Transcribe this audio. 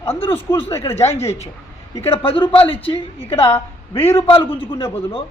అందరూ స్కూల్స్లో ఇక్కడ జాయిన్ చేయొచ్చు. ఇక్కడ 10 రూపాయలు ఇచ్చి ఇక్కడ 1000 రూపాయలు గుంజుకునే బదులు.